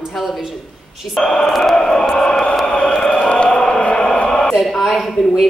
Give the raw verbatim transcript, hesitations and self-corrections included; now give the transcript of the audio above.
Television. She said, I have been waiting.